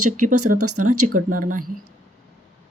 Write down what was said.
चक्की पसरत असताना चिकटणार नाही.